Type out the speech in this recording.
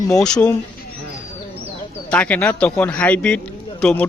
মৌসুম থাকে না তখন হাইব্রিড টমেটো।